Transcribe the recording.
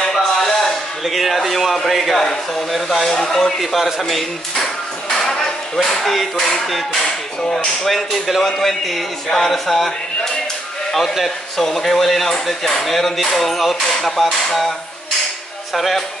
Nilagay na natin yung mga breaker. So meron tayong 40 para sa main. 20, 20, 20. So 20, dalawang 20 is para sa outlet. So maghiwalay na outlet yan. Meron dito ang outlet na para sa ref.